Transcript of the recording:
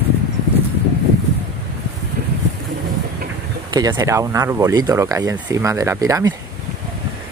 Que ya será un arbolito lo que hay encima de la pirámide.